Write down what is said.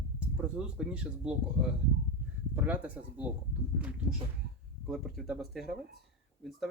Проти складніше з блоку, справлятися з блоком. Тому що коли проти тебе стоїть гравець, він ставить.